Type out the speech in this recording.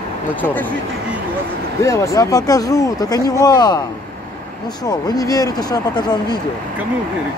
На черном. Покажите видео. Де ваше Я відео? Покажу, только не вам. Ну что, вы не верите, что я покажу вам видео? Кому верить?